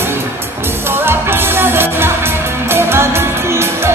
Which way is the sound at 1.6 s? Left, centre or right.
Right.